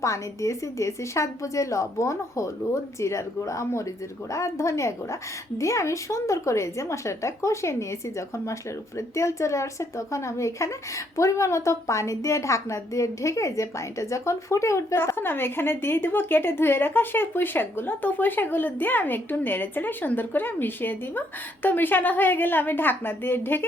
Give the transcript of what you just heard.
পানি দিয়েছি, দিয়েছি স্বাদ বুঝে লবণ, হলুদ, জিরার গুঁড়া, মরিচের গুঁড়া আর ধনিয়া গুঁড়া দিয়ে আমি সুন্দর করে যে মশলাটা কষিয়ে নিয়েছি। যখন মশলার উপরে তেল চলে আসছে তখন আমি এখানে পরিমাণ মতো পানি দিয়ে ঢাকনা দিয়ে ঢেকে যে পানিটা যখন ফুটে উঠবে তখন আমি এখানে দিয়ে দেবো কেটে ধুয়ে রাখা সেই পুঁইশাকগুলো। তো পুঁইশাকগুলো দিয়ে আমি একটু নেড়ে চেড়ে সুন্দর করে মিশিয়ে দিব। তো মিশানো হয়ে গেলে আমি ঢাকনা দিয়ে ঢেকে